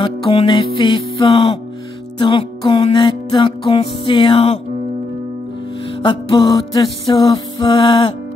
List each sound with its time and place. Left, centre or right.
0.0 s music: left
6.0 s music: centre